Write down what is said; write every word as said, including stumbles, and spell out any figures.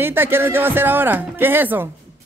¿Qué es lo que va a hacer ahora? ¿Qué es eso?